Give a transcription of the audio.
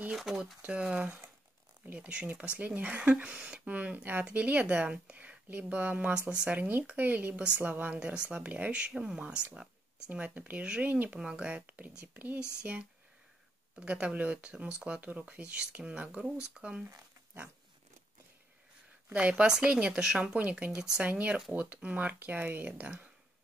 И от, или это еще не последнее, от Веледа, либо масло с арникой, либо с лавандой, расслабляющее масло. Снимает напряжение, помогает при депрессии, подготавливает мускулатуру к физическим нагрузкам. Да. Да, и последнее — это шампунь и кондиционер от марки Аведа.